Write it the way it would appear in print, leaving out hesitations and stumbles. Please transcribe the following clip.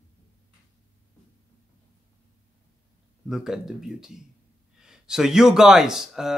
Look at the beauty. So you guys,